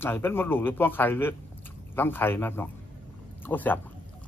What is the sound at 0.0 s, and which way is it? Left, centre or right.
Speech, centre.